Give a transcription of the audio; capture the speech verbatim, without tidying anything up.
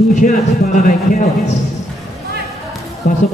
Two shots para kay Kelts. Pasok.